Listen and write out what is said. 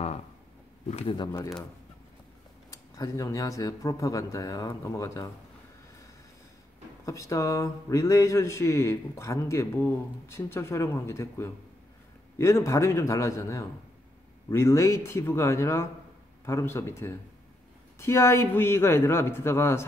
이렇게 된단 말이야. 사진 정리하세요. 프로파간다야. 넘어가자. 갑시다. relationship 관계, 뭐 친척 혈연 관계 됐고요. 얘는 발음이 좀 달라지잖아요. relative가 아니라 발음 써 밑에. TIV가 얘들아 밑에다가.